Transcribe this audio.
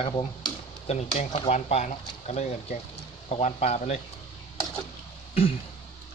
ครับผมตัวนี้แกงผักหวานปลาเนาะก็เลยเอิ้นแกงผักหวานปลาไปเลย